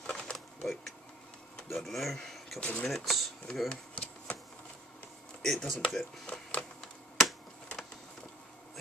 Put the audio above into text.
Like, I don't know, a couple of minutes ago. It doesn't fit.